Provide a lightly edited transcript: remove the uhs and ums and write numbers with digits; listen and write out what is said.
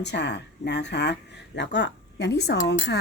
ชานะคะ แล้วก็อย่างที่สองค่ะ